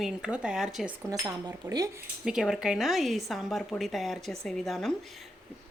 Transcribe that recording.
ఇంట్లో తయారు చేసుకున్న సాంబార్ పొడి. మీకు ఎవరికైనా ఈ సాంబార్ పొడి తయారు చేసే విధానం